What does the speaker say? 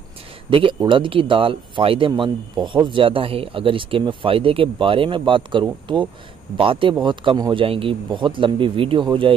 देखिए, उड़द की दाल फ़ायदेमंद बहुत ज़्यादा है। अगर इसके मैं फ़ायदे के बारे में बात करूं तो बातें बहुत कम हो जाएंगी, बहुत लंबी वीडियो हो जाएगी।